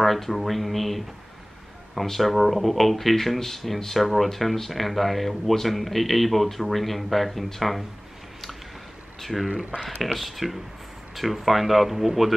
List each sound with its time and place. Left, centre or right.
0.0 s speech: centre
9.2 s speech: centre
9.5 s speech: right
9.8 s speech: centre